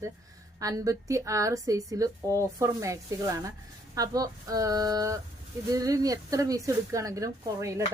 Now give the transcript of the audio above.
56 സൈസിൽ ഓഫർ മാക്സികളാണ്. അപ്പോൾ ഇതിൽ ഇനി എത്ര പീസ് എടുക്കുകയാണെങ്കിലും കുറയില്ല.